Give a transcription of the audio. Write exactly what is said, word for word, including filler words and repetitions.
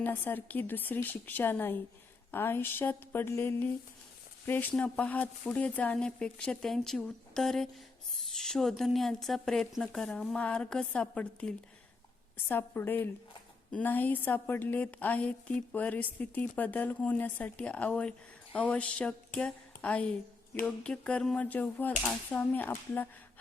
देण्यासारखी दुसरी शिक्षा नाही. आयुष्यात पडलेले प्रश्न पाहत पुढे जाण्यापेक्षा त्यांची उत्तरे शोधण्याचा प्रयत्न करा. मार्ग सापडतील सापडेल. नाही सापडले आहे ती परिस्थिती बदल होण्यासाठी आव आवश्यक आहे. योग्य कर्म. जेव्हा स्वामी आपला.